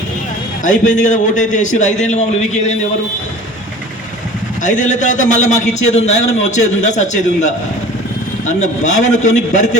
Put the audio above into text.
అయిపోయింది కదా, ఓటైతే వేసిరు, 5 ఏళ్ళు మమ్మల్ని వీకేది ఎవరు? 5 ఏళ్ళ తర్వాత మళ్ళీ మాకు ఇచ్చేది ఉందా, ఏమైనా మేము వచ్చేది ఉందా, సచ్చేది ఉందా అన్న భావనతోని బరితే.